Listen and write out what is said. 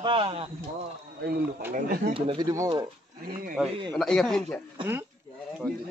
Ai mundu panang. Kena video mo. Na iya pin kya?